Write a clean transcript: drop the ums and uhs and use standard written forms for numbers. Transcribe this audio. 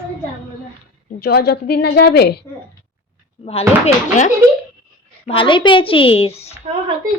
জ্বর যতদিন না যাবে। ভালোই পেয়েছিস, হ্যাঁ? ভালোই পেয়েছিস। আমার হাতে।